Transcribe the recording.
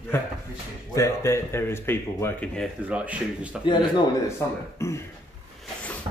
Yeah, this is well. There is people working here. There's like shoes and stuff. Yeah, there's no one in it. It's Sunday.